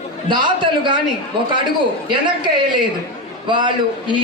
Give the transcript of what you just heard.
దాతలు కానీ ఒక అడుగు వెనక్కేయలేదు. వాళ్ళు ఈ.